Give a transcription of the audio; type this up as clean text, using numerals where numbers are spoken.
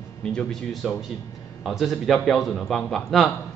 您就必须收信。好，这是比较标准的方法。那。